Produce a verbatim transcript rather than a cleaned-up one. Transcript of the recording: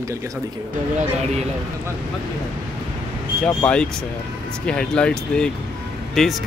कर कैसा दिखेगा। जबरा गाड़ी है ला। क्या बाइक्स है यार, इसकी हेडलाइट्स देख, डिस्क।